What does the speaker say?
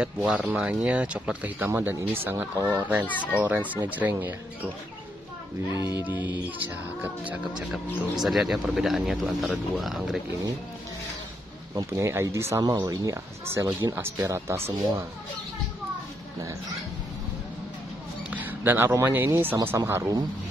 Warnanya coklat kehitaman dan ini sangat orange, orange ngejreng ya. Tuh. Widih, cakep, cakep, cakep. Tuh, bisa lihat ya perbedaannya tuh antara dua anggrek ini. Mempunyai ID sama loh, ini Coelogyne asperata semua. Nah, dan aromanya ini sama-sama harum.